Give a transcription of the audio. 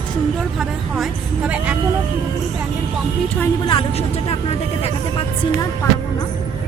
সুন্দরভাবে হয়। তবে এখনও পুরোপুরি প্যান্ডেল কমপ্লিট হয়নি বলে আলোকসজ্জাটা আপনাদেরকে দেখাতে পাচ্ছি না, পারবো না।